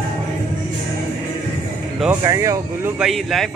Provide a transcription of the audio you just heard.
लोग कहेंगे वो गुल्लू भाई लाइव।